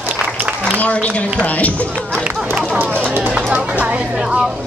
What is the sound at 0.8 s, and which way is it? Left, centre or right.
Speech, left.